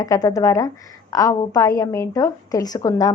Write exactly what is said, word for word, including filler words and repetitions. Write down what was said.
కథ ద్వారా ఆ ఉపాయం ఏంటో తెలుసుకుందాం.